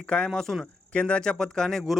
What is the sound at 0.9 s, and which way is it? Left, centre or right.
Speech, left.